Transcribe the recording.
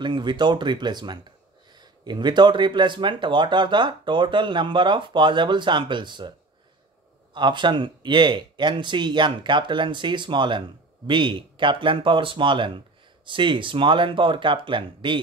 Without replacement. In without replacement, what are the total number of possible samples? Option A, NCN, capital N C small n. B, capital N power small n. C, small n power capital N. D,